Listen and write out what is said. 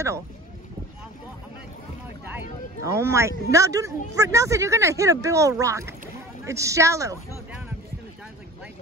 Little. Oh my, no, dude, Nelson, you're gonna hit a big old rock. It's shallow. Slow down, I'm just gonna dive like.